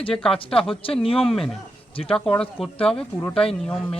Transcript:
যে কাজটা হচ্ছে নিয়ম মেনে, যেটা করতে হবে পুরোটাই নিয়ম মেনে।